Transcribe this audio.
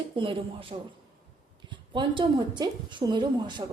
কুমেরু মহাসাগর। পঞ্চম হচ্ছে সুমেরু মহাসাগর।